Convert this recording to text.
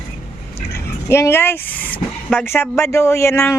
Yan guys, pag Sabado, yan ang